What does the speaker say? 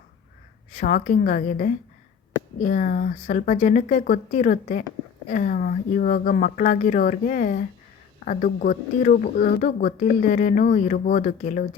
Shocking ಆಗಿದೆ. ಸ್ವಲ್ಪ ಜನಕ್ಕೆ ಗೊತ್ತಿರುತ್ತೆ, ಇವಾಗ ಮಕ್ಕಳಾಗಿರೋರಿಗೆ ಅದು ಗೊತ್ತಿರ್ಬೋದು, ಗೊತ್ತಿಲ್ಲದೇನೂ ಇರ್ಬೋದು ಕೆಲವು.